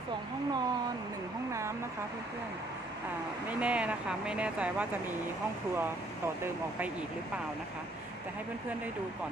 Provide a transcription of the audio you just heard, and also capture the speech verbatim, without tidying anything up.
สองห้องนอนหนึ่งห้องน้ำนะคะเพื่อนๆอ่าไม่แน่นะคะ ไม่แน่ใจว่าจะมีห้องครัวต่อเติมออกไปอีกหรือเปล่านะคะ แต่ให้เพื่อนๆได้ดูก่อน